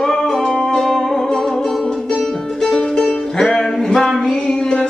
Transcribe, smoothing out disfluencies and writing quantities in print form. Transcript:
And my meanness.